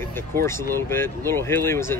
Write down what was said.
The course a little bit, a little hilly. Was it